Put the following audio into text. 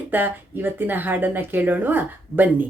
ಇವತ್ತಿನ ಹಾಡನ್ನು ಕೇಳೋಣ ಬನ್ನಿ.